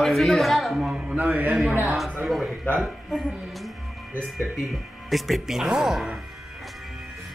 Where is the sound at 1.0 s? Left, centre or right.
Right.